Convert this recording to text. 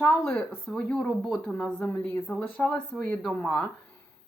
Свою роботу на землі, залишали свої дома.